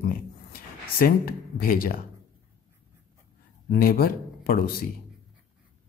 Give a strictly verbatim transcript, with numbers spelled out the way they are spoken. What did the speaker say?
में। सेंट भेजा, नेबर पड़ोसी।